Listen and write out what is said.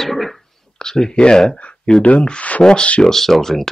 So here, you don't force yourself into